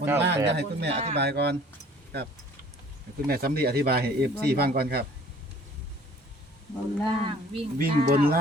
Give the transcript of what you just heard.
บนล่างเดี๋ยวให้คุณแม่อธิบายก่อนครับ ให้คุณแม่สำลีอธิบายให้ FC ฟังก่อนครับ บนล่าง วิ่ง วิ่งบน